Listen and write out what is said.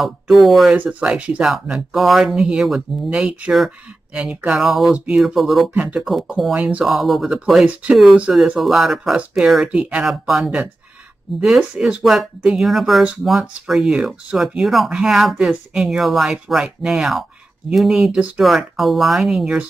Outdoors. It's like she's out in a garden here with nature, and you've got all those beautiful little pentacle coins all over the place too. So there's a lot of prosperity and abundance. This is what the universe wants for you. So if you don't have this in your life right now, you need to start aligning